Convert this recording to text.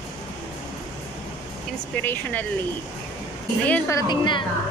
Inspirational Lake. Ayan, parating na.